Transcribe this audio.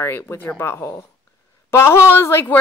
With your butthole. Butthole is like where